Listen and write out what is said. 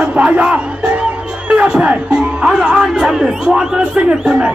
Fire. Pen. I'm the anthem this. Want to sing it to me.